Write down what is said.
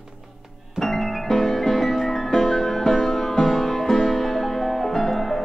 (no speech)